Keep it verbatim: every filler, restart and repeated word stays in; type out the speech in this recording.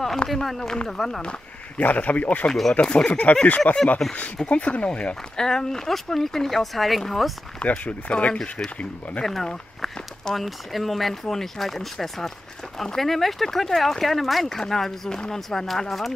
Und gehe mal eine Runde wandern. Ja, das habe ich auch schon gehört. Das soll total viel Spaß machen. Wo kommst du genau her? Ähm, ursprünglich bin ich aus Heiligenhaus. Sehr schön, ist ja direkt hier schräg gegenüber, ne? Genau. Und im Moment wohne ich halt im Spessart. Und wenn ihr möchtet, könnt ihr ja auch gerne meinen Kanal besuchen, und zwar Nala Wandert.